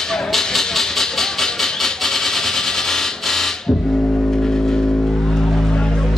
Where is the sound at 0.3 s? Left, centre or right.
Centre.